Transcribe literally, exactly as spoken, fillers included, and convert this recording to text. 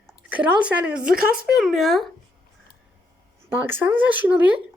Kral, sen hızlı kasmıyor musun ya? Baksanıza şuna bir.